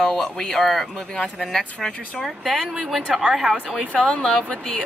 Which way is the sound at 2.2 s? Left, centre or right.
Centre.